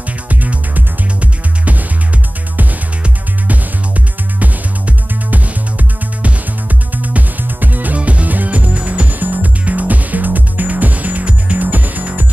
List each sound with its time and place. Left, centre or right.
0.3 s music: right
4.4 s music: right